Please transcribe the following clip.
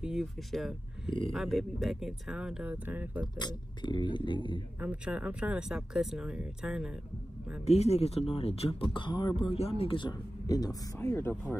For you for sure. Yeah. My baby back in town though. Turn the fuck up. Period, nigga. I'm trying to stop cussing on here. Turn up. These niggas don't know how to jump a car, bro. Y'all niggas are in the fire department.